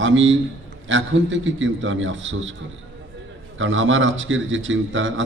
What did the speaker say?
আমি এখন থেকে কিন্তু আমি আফসোস করি, কারণ আমার আজকের যে চিন্তা।